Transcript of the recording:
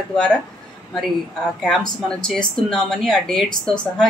ద్వారా మరి ఆ క్యాంప్స్ మనం చేస్తున్నామని ఆ డేట్స్తో సహా.